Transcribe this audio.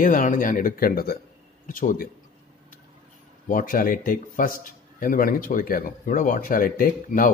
ഏതാണ് ഞാൻ എടുക്കേണ്ടത്? ഒരു ചോദ്യം. What shall I take first എന്ന് വേണമെങ്കിൽ ചോദിക്കായിരുന്നു. ഇവിടെ what shall I take now?